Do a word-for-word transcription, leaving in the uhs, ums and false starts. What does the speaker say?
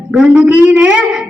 ગંદકીને.